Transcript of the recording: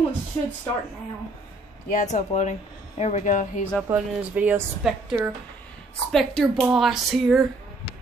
It should start now. Yeah, it's uploading. There we go. He's uploading his video. Spectre Boss here.